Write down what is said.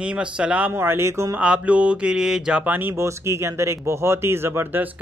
अस्सलाम वालेकुम। आप लोगों के लिए जापानी बोस्की के अंदर एक बहुत ही ज़बरदस्त।